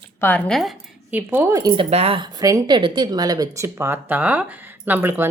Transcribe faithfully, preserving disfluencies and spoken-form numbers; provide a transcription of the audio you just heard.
பாருங்கள், இப்போது இந்த பே ஃப்ரண்ட் எடுத்து இது மேலே வச்சு பார்த்தா நம்மளுக்கு வந்து.